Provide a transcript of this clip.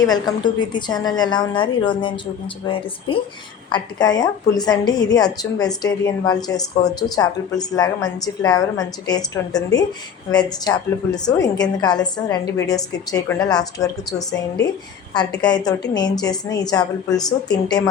Welcome to Preethi channel. ఎలా ఉన్నారు? ఈరోజు నేను చూపించబోయే రెసిపీ అరటికాయ పులుసు అండి. ఇది అచ్చం వెజిటేరియన్ వాళ్ళు చేసుకోవచ్చు. చేపల పులుసు లాగా మంచి ఫ్లేవర్, మంచి టేస్ట్ ఉంటుంది వెజ్ చేపల పులుసు. ఇంకెందుకు ఆలస్యం, రండి వీడియో స్కిప్ చేయకుండా లాస్ట్ వరకు చూసేయండి. అరటికాయతోటి నేను చేసిన ఈ చేపల పులుసు తింటే.